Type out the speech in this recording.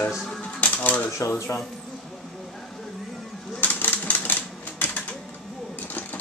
I'll let it show this round.